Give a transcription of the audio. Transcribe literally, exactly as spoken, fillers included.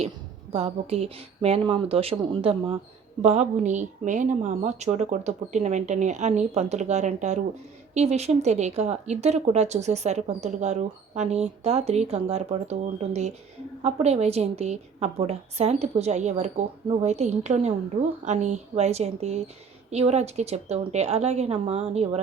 బాబుకి మేనమామ దోషం ఉందమ్మా, బాబుని మేనమామ చూడకూడదు పుట్టిన వెంటనే అని పంతులు గారు అంటారు. ఈ విషయం తెలియక ఇద్దరు కూడా చూసేశారు పంతులు గారు అని దాత్రి కంగారు పడుతూ ఉంటుంది. అప్పుడే వైజయంతి, అప్పుడా శాంతి పూజ అయ్యే వరకు నువ్వైతే ఇంట్లోనే ఉండు అని వైజయంతి యువరాజుకి చెప్తూ ఉంటే అలాగేనమ్మా అని యువరాజు.